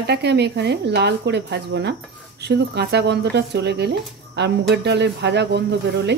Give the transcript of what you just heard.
ডালটাকে আমি এখানে লাল করে ভাজবো না, শুধু কাঁচা গন্ধটা চলে গেলে আর মুগের ডালের ভাজা গন্ধ বেরোলেই।